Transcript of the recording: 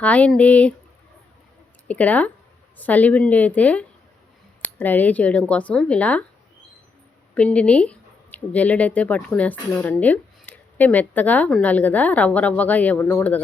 Hi అండి. ఇక్కడ సలిపిండి అయితే రెడీ చేయడం కోసం ఇలా పిండిని జల్లెడైతే పట్టుకునేస్తున్నారండి. అంటే మెత్తగా ఉండాలి కదా, రవ్వ రవ్వగా ఏమి ఉండకూడదు.